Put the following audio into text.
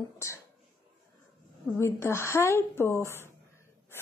With the help of